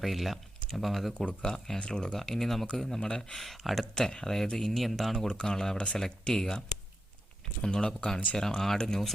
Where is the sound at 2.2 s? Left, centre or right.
Centre.